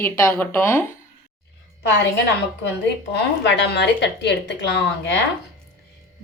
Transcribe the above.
Heat ஆகட்டும். பாருங்கள், நமக்கு வந்து இப்போ வடை மாதிரி தட்டி எடுத்துக்கலாம் வாங்க.